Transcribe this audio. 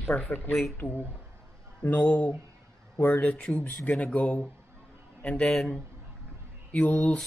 Perfect way to know where the tube's gonna go, and then you'll